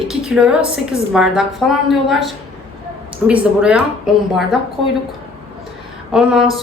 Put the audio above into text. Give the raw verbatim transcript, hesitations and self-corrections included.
iki kiloya sekiz bardak falan diyorlar. Biz de buraya on bardak koyduk. Ondan